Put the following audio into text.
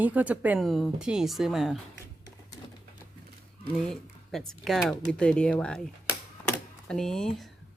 นี่ก็จะเป็นที่ซื้อมา นี้ 89 บิเตอร์ DIY อันนี้